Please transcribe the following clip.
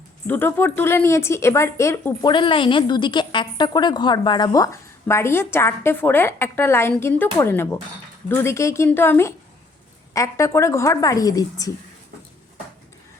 দুটো ফোর তুলে নিয়েছি। এবার এর উপরের লাইনে দুদিকে একটা করে ঘর বাড়াবো, বাড়িয়ে চারটে ফোরের একটা লাইন কিন্তু করে নেব। দুদিকেই কিন্তু আমি একটা করে ঘর বাড়িয়ে দিচ্ছি।